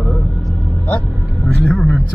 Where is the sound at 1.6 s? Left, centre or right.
Centre.